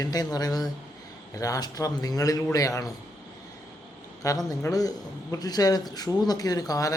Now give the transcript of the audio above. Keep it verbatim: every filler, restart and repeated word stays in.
എന്ന് പറയുന്നത് രാഷ്ട്രം നിങ്ങളിലൂടെയാണ്. കാരണം നിങ്ങൾ ബ്രിട്ടീഷുകാരെ ഷൂ നക്കിയ ഒരു കാലം.